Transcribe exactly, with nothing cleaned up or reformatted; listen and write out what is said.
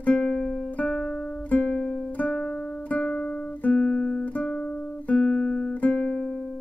(no speech)